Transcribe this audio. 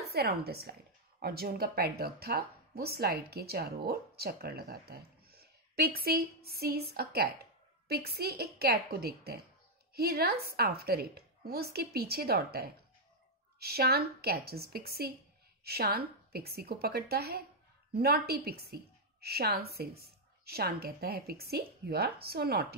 Around the slide. और जो उनका पेट डॉग था वो स्लाइड के चारों ओर चक्कर लगाता है। Pixie sees a cat. Pixie एक कैट को देखता है। He runs after it. वो उसके पीछे दौड़ता है। Shan catches Pixie. शान पिक्सी को पकड़ता है। Naughty Pixie, Shan says. शान कहता है, Pixie, you are so naughty.